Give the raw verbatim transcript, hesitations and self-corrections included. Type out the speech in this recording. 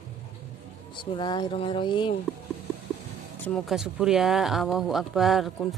Bismillahirrahmanirrahim. Semoga subur ya. Allahu Akbar. Kun.